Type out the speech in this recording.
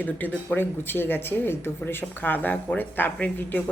সিঁদুর টিঁদুর পরে গুছিয়ে গেছে। এই দুপুরে সব খাওয়া দাওয়া করে তারপরে ভিডিও।